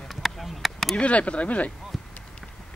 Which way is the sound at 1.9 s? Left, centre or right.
Centre.